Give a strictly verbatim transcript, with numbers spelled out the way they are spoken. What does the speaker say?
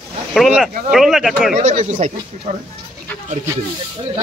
প্রবলদা, প্রবলদা, কাট করো না। আরে কি?